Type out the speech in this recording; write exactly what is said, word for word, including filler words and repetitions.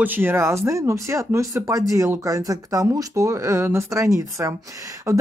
Очень разные, но все относятся по делу, конечно, к тому, что э, на странице.